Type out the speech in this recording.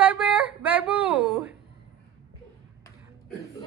Baby, baby.